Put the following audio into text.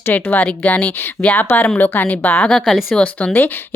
Estate వారికి కానీ వ్యాపారంలో కానీ బాగా కలిసి వస్తుంది.